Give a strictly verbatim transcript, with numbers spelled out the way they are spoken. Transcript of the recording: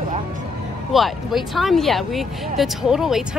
What? Wait time? Yeah, we, the total wait time.